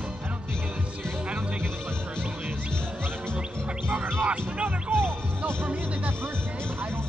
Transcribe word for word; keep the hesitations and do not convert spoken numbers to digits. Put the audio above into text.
I don't take it as serious. I don't take it as like personally as other people. I fucking lost another goal. No, for me, it's like that first game, I don't.